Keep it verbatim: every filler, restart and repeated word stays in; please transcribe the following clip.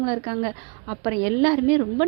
இருக்காங்க. அப்புறம் எல்லாருமே ரொம்ப.